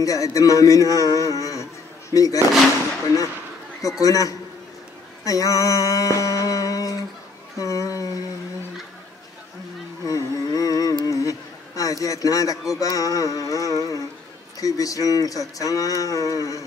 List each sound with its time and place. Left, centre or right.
0.0 s a man's voice: left
4.0 s speech: left
5.2 s a sound: left
10.0 s carnatic music: left
11.1 s a man's voice: left